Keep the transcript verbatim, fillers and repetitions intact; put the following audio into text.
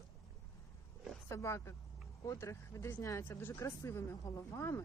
Собаки, котрих відрізняються дуже красивими головами.